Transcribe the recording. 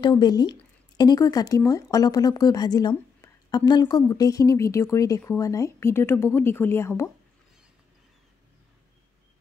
বেলি এনেকৈ কাটি মই অলপ অলপকৈ ভাজি ল'ম। আপোনালোকক গোটেইখিনি ভিডিঅ' কৰি দেখুওৱা নাই, ভিডিঅ'টো বহুত দীঘলীয়া হ'ব।